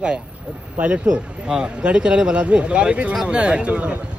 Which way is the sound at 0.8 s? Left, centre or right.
Right.